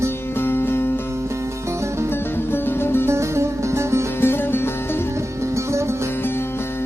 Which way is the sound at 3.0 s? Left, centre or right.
Right.